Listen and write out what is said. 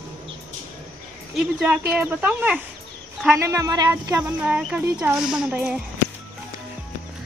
इब जाके बताऊं मैं खाने में हमारे आज क्या बन रहा है, कढ़ी चावल बन रहे हैं।